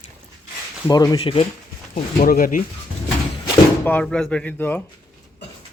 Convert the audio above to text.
বড় মিশুকের বড় গাড়ি, power plus battery দেওয়া।